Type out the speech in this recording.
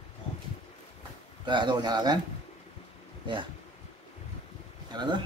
Udah tuh nyala kan? Ya. Nyala tuh.